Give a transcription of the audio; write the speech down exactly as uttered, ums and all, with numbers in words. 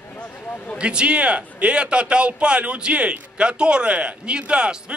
Где эта толпа людей, которая не даст? Вы